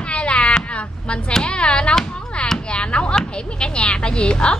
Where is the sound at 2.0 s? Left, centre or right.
Centre.